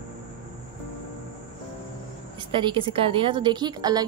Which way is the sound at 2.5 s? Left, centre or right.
Centre.